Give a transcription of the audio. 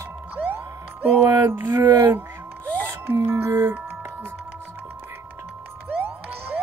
Where adventures, scary puzzles await.